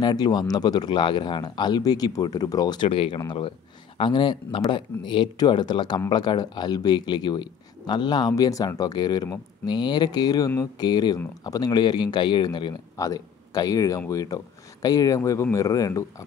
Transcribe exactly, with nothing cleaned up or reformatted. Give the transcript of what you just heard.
വയനാട്ടിൽ വന്നപ്പോൾ തൊട്ടുള്ള ആഗ്രഹമാണ് അൽബേക്കിൽ പോയിട്ടൊരു ബ്രോസ്റ്റഡ് കഴിക്കണം എന്നുള്ളത്. അങ്ങനെ നമ്മുടെ ഏറ്റവും അടുത്തുള്ള കമ്പളക്കാട് അൽബേക്കിലേക്ക് പോയി. നല്ല ആംബിയൻസ് ആണ് കേട്ടോ. കയറി വരുമ്പം നേരെ കയറി വന്നു, കയറിയിരുന്നു. അപ്പോൾ നിങ്ങൾ വിചാരിക്കും കൈ കഴുകുന്നറിയുന്നത്. അതെ, കൈ കഴുകാൻ പോയി കേട്ടോ. കൈ കഴുകാൻ പോയപ്പോൾ മിറർ കണ്ടു.